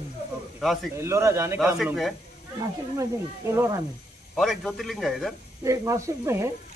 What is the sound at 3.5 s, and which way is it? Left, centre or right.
Speech, centre.